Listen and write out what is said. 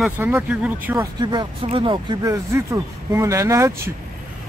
الناس هنا كيقول لك شي واحد كيبيع القصب هنا وكيبيع الزيتون ومنعنا هادشي.